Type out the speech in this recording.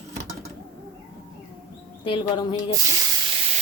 তেল গরম হয়ে গেছে।